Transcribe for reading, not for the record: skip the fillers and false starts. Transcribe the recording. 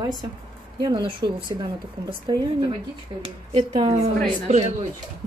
Я наношу его всегда на таком расстоянии. Это водичка или? Это спрей.